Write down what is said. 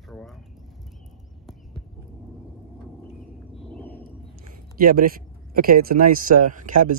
For a while. Yeah, but if, okay, it's a nice cabbage.